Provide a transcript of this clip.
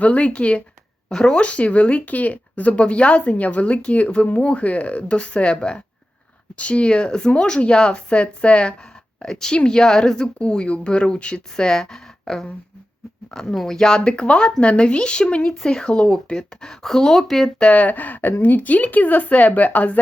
Великі гроші, великі зобов'язання, великі вимоги до себе. Чи зможу я все це, чим я ризикую, беручи це? Ну, я адекватна, навіщо мені цей хлопіт? Хлопіт не тільки за себе, а за